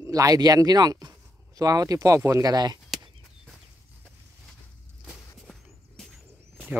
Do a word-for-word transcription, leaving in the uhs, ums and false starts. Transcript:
หลายเดือนพี่น้อง ส่วนเขาที่พ่อฝนก็ได้ เดี๋ยว